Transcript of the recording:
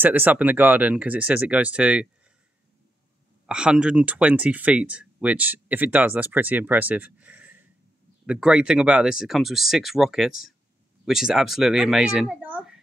Set this up in the garden because it says it goes to 120 feet, which if it does, that's pretty impressive. The great thing about this, it comes with 6 rockets, which is absolutely amazing.